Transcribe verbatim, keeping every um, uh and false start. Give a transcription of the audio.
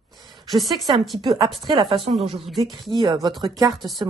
Je sais que c'est un petit peu abstrait la façon dont je vous décris votre carte ce